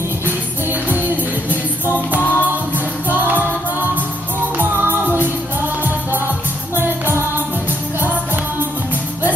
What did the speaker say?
І сидить лісом пахне хата, у мами й тата, медами, хатами.